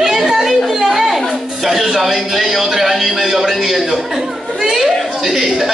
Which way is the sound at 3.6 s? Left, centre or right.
Centre.